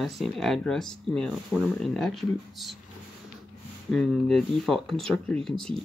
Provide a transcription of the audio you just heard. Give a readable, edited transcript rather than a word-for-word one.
Last name, address, email, phone number, and attributes. In the default constructor, you can see